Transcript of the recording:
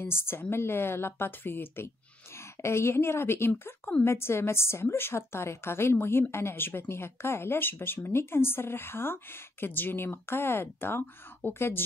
نستعمل la pâte feuilletée. يعني راه بامكانكم ما تستعملوش هاد الطريقة، غير المهم أنا عجبتني هكا. علاش؟ باش مني كنسرحها كتجيني مقاده. وكتجي.